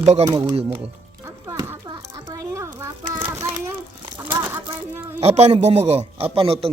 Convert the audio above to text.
아빠가 먹어, 우유 먹어. 아빠, 아빠, 아빠는 아빠, 아빠는 아빠, 아빠는. 아빠는 뭐 먹어? 아빠는 어떤?